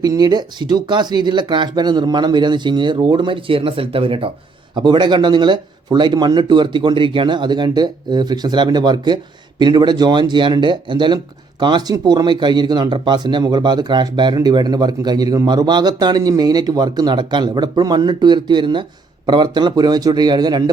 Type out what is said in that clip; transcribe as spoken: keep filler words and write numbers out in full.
പിന്നീട് സിറ്റൂക്കാസ് രീതിയിലുള്ള crash barrier നിർമ്മാണം വരികയെന്ന് വെച്ച് കഴിഞ്ഞാൽ റോഡുമായി ചേരുന്ന സ്ഥലത്താണ് വരിക കേട്ടോ. അപ്പോൾ ഇവിടെ കണ്ടോ നിങ്ങൾ, ഫുള്ളായിട്ട് മണ്ണിട്ട് ഉയർത്തിക്കൊണ്ടിരിക്കുകയാണ്. അത് കണ്ടിട്ട് ഫ്രിക്ഷൻ സ്ലാബിന്റെ വർക്ക് പിന്നീട് ഇവിടെ ജോയിൻ ചെയ്യാനുണ്ട്. എന്തായാലും കാസ്റ്റിംഗ് പൂർണ്ണമായി കഴിഞ്ഞിരിക്കുന്നു. അണ്ടർപാസിന്റെ മുകൾ ഭാഗത്ത് ക്രാഷ് ബാരിയറും ഡിവൈഡറിന്റെ വർക്കും കഴിഞ്ഞിരിക്കുന്നു. മറുഭാഗത്താണ് ഇനി മെയിനായിട്ട് വർക്ക് നടക്കാനുള്ളത്. ഇവിടെ എപ്പോഴും മണ്ണിട്ട് ഉയർത്തി വരുന്ന പ്രവർത്തനങ്ങൾ പുരോഗമിച്ചുകൊണ്ടിരിക്കുകയാണ്. രണ്ട്.